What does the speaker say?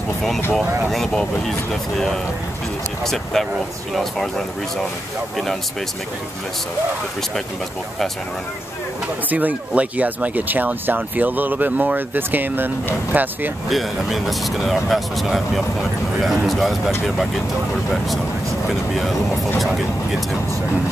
Throwing the ball and run the ball, but he's definitely accepted that role, you know, as far as running the read zone and getting out in space and making people miss. So respect him as both a passer and a runner. It seems like you guys might get challenged downfield a little bit more this game than past few. Yeah, I mean, that's just gonna, our passer's gonna have to be on point. You know, we got those guys back there by getting to the quarterback, so it's gonna be a little more focused on getting to him.